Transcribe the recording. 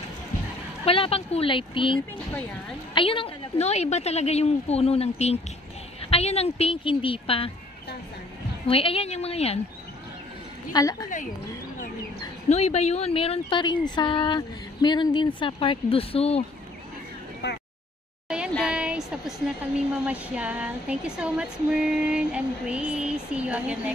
Wala pang kulay pink. Pink ba yan? Ayun ang, no, iba talaga yung puno ng pink. Ayun ang pink, hindi pa. Tasan? Wait, ayan yung mga yan. Ala, Pala yun. No, iba yun. Meron din sa Parc du Zoo. Ayan guys, tapos na kaming mamasyal. Thank you so much, Mern and Grace. See you again next.